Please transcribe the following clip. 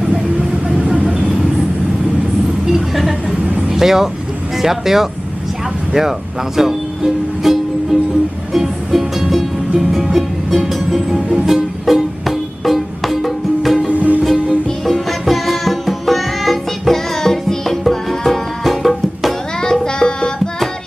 Theo, siap Theo? Siap. Yo, langsung. Di matamu masih tersimpan.